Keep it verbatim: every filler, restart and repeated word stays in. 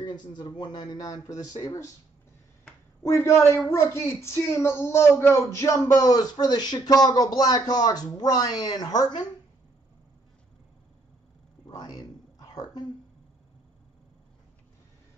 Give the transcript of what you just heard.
Girgensons out of one ninety-nine for the Sabres. We've got a rookie team logo jumbos for the Chicago Blackhawks, Ryan Hartman. Ryan Hartman.